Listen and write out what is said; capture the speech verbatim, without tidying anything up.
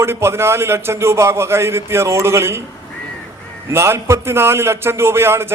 കോടി പതിനാല് ലക്ഷം രൂപ വകയിരുത്തിയ റോഡുകളിൽ നാൽപ്പത്തിനാല് ലക്ഷം രൂപയാണ്.